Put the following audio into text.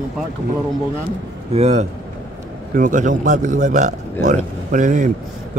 Pak Kepala rombongan. Ya. Terima kasih Pak itu Pak. Ya. Ini.